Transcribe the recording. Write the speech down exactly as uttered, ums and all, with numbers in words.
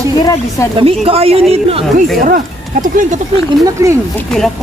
Kira bisan. Lami kaayo ni. Uy, tara. Katukling, katukling, imnakling. Okay ra ko.